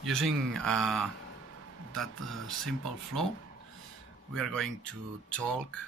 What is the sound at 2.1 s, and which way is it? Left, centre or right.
Speech, right.